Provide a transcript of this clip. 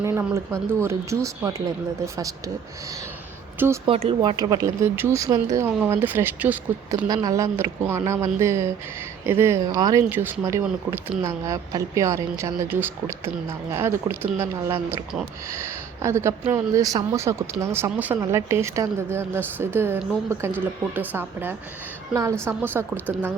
நம்மளுக்கு வந்து ஒரு ஜூஸ் பாட்டில் இருந்தது. First juice bottle, water bottle இருந்தது. ஜூஸ் வந்து அவங்க வந்து ஃப்ரெஷ் ஜூஸ் கொடுத்துருந்தா நல்லா இருந்திருக்கும். ஆனால் வந்து இது ஆரஞ்ச் ஜூஸ் மாதிரி ஒன்று கொடுத்துருந்தாங்க. பல்பி ஆரஞ்ச் அந்த ஜூஸ் கொடுத்துருந்தாங்க. அது கொடுத்துருந்தா நல்லா இருந்திருக்கும். அதுக்கப்புறம் வந்து சமோசா கொடுத்துருந்தாங்க. சமோசா நல்லா டேஸ்ட்டாக இருந்தது. அந்த இது நோம்பு கஞ்சியில் போட்டு சாப்பிட 4 சமோசா கொடுத்துருந்தாங்க.